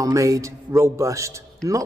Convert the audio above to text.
Made, robust, not